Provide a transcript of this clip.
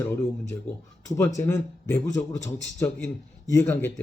어려운 문제고, 두 번째는 내부적으로 정치적인 이해관계 때문에.